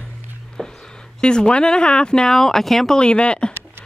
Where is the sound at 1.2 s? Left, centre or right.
Centre.